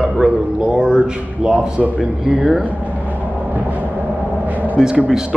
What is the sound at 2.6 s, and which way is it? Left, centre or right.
Vehicle, right.